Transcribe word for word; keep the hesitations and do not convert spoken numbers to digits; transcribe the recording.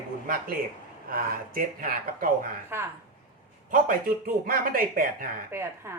บุญมากเลขอ่าเจ็ดหากับเก้าหา ค่ะ พอไปจุดธูปมามันได้แปดหา แปดห้า